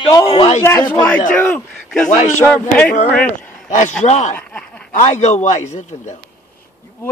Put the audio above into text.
White Oh, that's why Zinfandel. too, because White it was her Chardonnay for her. favorite. That's dry. I go white Zinfandel.